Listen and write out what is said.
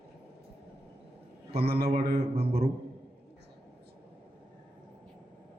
12-ാം ward മെമ്പറും.